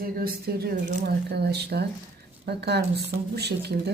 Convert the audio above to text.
Gösteriyorum arkadaşlar. Bakar mısın? Bu şekilde.